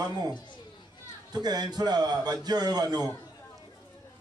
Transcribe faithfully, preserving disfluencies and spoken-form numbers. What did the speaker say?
Abamu tugenda ne tulaba bajjooyo bano.